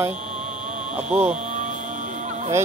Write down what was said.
আব্বু। এই।